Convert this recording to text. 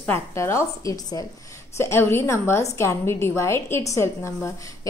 Factor of itself. So every numbers can be divide itself number.